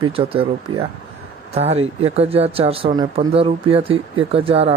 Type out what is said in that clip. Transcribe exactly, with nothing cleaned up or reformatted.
પિચોતેર રૂપિયા. ધારી એક હજાર ચારસો ને પંદર રૂપિયાથી એક હજાર.